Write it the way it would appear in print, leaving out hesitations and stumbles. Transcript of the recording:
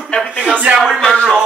Everything else is Yeah, we murdered all.